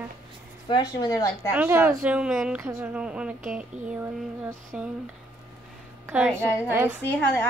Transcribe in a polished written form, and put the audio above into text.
Especially when they're like that I'm gonna zoom in because I don't want to get you in the thing. Alright guys, now you see how the